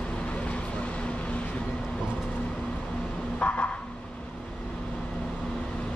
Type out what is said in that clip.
(no speech)